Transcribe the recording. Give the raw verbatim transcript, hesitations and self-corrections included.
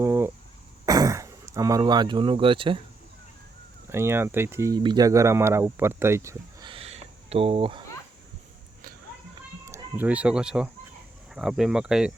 તો અમારું આ જૂનું ઘર છે. અહીંયા ત્યાંથી બીજા ઘર અમારા ઉપર થઈ છે. તો જોઈ શકો છો આપણી મકાઈ.